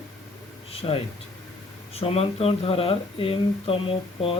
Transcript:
60। সমান্তর ধারার এন তম পদ।